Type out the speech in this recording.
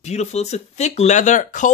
Beautiful. It's a thick leather.